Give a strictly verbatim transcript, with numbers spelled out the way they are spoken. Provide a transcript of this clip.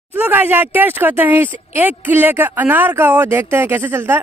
चलो गाइस यार टेस्ट करते हैं इस एक किले के अनार का और देखते हैं कैसे चलता है।